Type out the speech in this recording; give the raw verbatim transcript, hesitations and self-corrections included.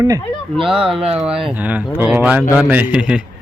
ને? ના ના ભાઈ. હા, તો વાંધો નહીં.